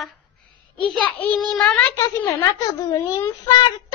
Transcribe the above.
Y mi mamá casi me mata de un infarto.